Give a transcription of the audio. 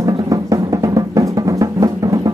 (no speech)